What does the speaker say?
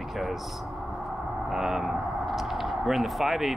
Because we're in the 5/8.